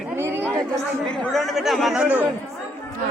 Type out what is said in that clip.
మీరు చూడండి బిడ్డ మనోళ్ళు.